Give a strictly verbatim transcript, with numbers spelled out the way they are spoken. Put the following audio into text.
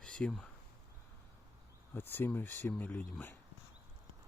Всім оцими всіми людьми.